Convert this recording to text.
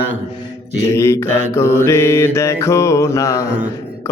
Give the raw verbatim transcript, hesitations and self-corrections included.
চিন্তা করে দেখো না।